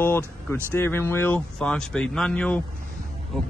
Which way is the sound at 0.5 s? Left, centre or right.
Centre.